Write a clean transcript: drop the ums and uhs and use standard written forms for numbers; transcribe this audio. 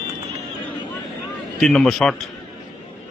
3 নম্বর shot.